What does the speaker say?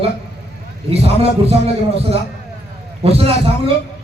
ఈ సాముల గురుస్వాములకి ఏమైనా వస్తుందా? వస్తుందా సాములు?